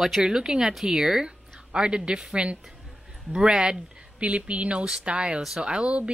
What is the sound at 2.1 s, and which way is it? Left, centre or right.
Speech, centre.